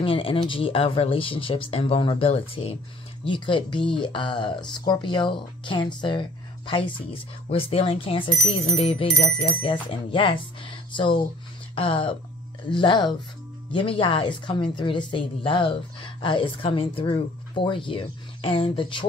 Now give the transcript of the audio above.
An energy of relationships and vulnerability. You could be Scorpio, Cancer, Pisces. We're still in Cancer season, baby. Yes, yes, yes, and yes. So love, Yemaya is coming through to say love is coming through for you. And the choice.